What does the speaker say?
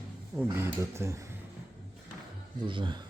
Обідати. Дуже.